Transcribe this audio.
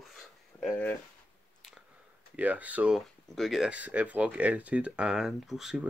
Yeah, so I'm gonna get this vlog edited and we'll see what.